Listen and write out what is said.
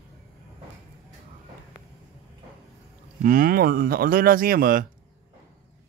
អត់លុយដល់ស្ងៀមមើល។